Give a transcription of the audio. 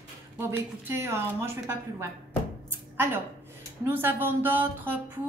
Bon, ben écoutez, moi je vais pas plus loin. Alors, nous avons d'autres pour...